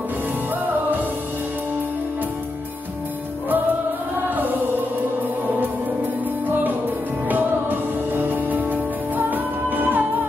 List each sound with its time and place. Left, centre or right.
6.4 s music: right